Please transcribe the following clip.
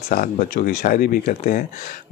साथ बच्चों की शायरी भी करते हैं।